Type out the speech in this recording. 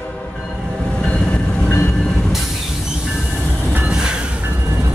(no speech)